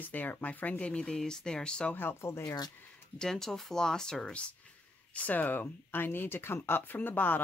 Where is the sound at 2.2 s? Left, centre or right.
Left.